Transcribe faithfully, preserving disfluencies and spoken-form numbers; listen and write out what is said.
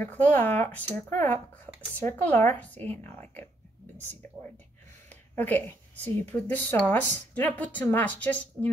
Circular, circular, circular. See, now I can even see the word. Okay, so you put the sauce. Do not put too much, just, you know.